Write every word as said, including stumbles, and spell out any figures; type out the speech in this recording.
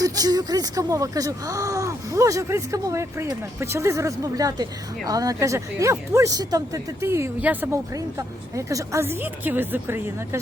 Тут чую українська мова. Кажу: "А, Боже, українська мова, як приємно". Почали розмовляти. А вона каже: "Я в Польщі, там ти, ти, ти, я сама українка". А я кажу: "А звідки ви з України?" Каже,